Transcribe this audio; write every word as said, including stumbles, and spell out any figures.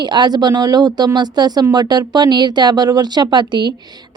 आज बनवलं होतं मस्त असं मटर पनीर, त्याबरोबर चपाती.